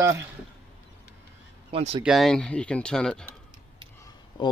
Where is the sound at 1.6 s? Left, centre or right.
Right.